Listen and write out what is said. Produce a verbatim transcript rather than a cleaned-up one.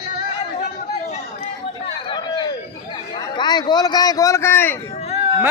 काय गोल काय गोल काय।